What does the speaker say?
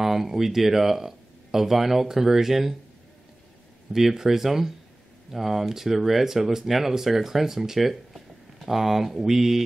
We did a vinyl conversion via Prism to the red, so it looks, now it looks like a Crimson kit. We